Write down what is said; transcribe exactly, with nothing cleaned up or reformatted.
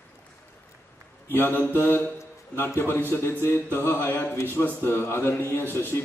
यानंतर नाट्य परिषदेचे तह हयात विश्वस्त आदरणीय शशी.